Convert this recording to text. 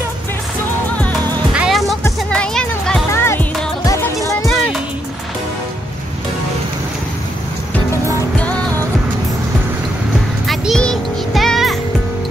Ayah mau ke Senayan, Om Gatot. Om Gatot di mana? Adi, Ida.